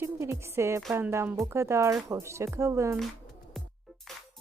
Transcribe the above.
Şimdilik ise benden bu kadar. Hoşça kalın.